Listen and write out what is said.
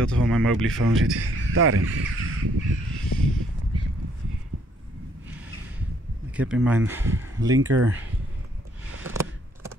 Van mijn mobielefoon zit daarin. Ik heb in mijn linker